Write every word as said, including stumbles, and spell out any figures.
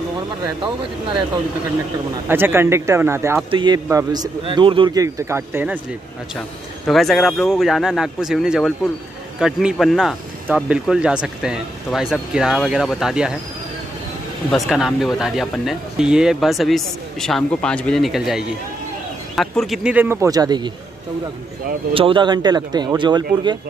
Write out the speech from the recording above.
Normal रहता होगा जितना रहता हो जितना कंडक्टर बनाते हैं। अच्छा, कंडक्टर बनाते हैं आप तो ये दूर दूर के काटते हैं ना इसलिए। अच्छा, तो गाइस अगर आप लोगों को जाना है नागपुर, सिवनी, जबलपुर, कटनी, पन्ना, तो आप बिल्कुल जा सकते हैं। तो भाई साहब किराया वगैरह बता दिया है, बस का नाम भी बता दिया अपन ने। ये बस अभी शाम को पाँच बजे निकल जाएगी। नागपुर कितनी देर में पहुंचा देगी? चौदह घंटे। चौदह घंटे लगते हैं। और जबलपुर के?